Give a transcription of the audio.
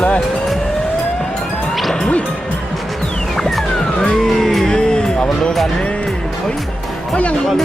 เลย อุ้ย เฮ้ย เรามารู้กัน เฮ้ยก็ยังลุ้น